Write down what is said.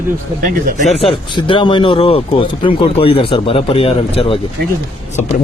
Thank you sir. Sir, ಸಿದ್ದರಾಮಯ್ಯನವರು supreme court ಹೋಗಿದ್ದಾರೆ sir, ಬರ ಪರಿಹಾರ ವಿಚಾರವಾಗಿ. Thank you sir. Supreme.